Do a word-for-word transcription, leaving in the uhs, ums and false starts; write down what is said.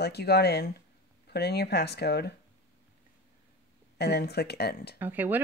Like you got in, put in your passcode, and then click end. Okay, what